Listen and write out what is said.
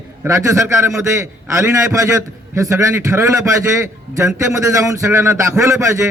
राज्य सरकारमध्ये आली नाही पाहिजेत, हे सगळ्यांनी ठरवलं पाहिजे. जनतेमध्ये जाऊन सगळ्यांना दाखवलं पाहिजे.